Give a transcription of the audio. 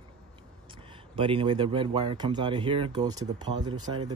But anyway, the red wire comes out of here, goes to the positive side of the